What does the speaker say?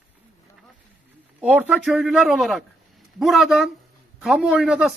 Ortaköylüler olarak buradan kamuoyuna da